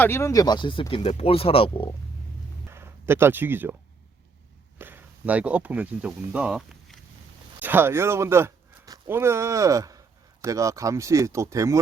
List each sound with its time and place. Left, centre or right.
0.0 s speech: centre
2.6 s speech: centre
4.8 s speech: centre